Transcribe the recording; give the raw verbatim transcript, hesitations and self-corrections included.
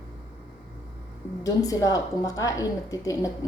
Doon sila kumakain, nagtiti, nag,